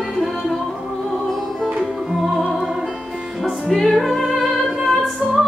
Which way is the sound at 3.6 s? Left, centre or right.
Centre.